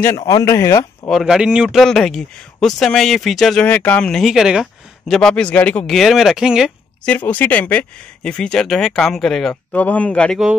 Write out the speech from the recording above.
Engine on रहेगा और गाड़ी न्यूट्रल रहेगी, उस समय ये फीचर जो है काम नहीं करेगा। जब आप इस गाड़ी को गियर में रखेंगे सिर्फ उसी टाइम पे ये फीचर जो है काम करेगा। तो अब हम गाड़ी को